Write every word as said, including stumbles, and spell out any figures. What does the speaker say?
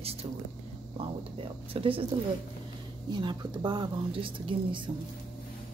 To it along with the belt. So this is the look. And I put the bob on just to give me some.